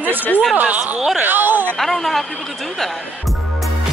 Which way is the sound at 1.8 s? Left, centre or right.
Centre.